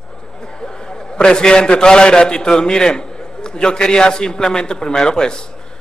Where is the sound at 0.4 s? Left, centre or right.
Centre.